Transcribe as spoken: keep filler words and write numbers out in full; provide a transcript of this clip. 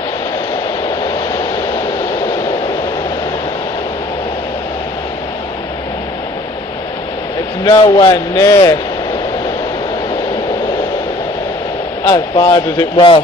It's nowhere near as bad as it was.